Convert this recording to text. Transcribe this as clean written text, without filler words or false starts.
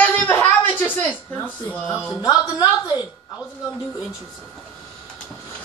Doesn't even have entrances. Nothing, nothing, nothing, nothing. I wasn't gonna do entrances.